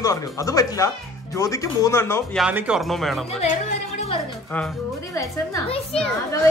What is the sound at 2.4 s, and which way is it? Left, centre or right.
Speech, centre.